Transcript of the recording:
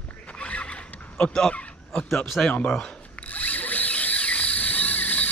Hooked up, hooked up, stay on, bro.